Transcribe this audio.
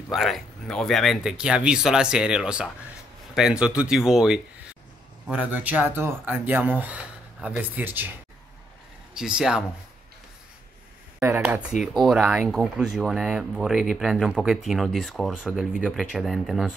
Vabbè, ovviamente chi ha visto la serie lo sa, penso tutti voi. Ora docciato, andiamo a vestirci. Ci siamo. Beh ragazzi, ora in conclusione vorrei riprendere un pochettino il discorso del video precedente. Non so.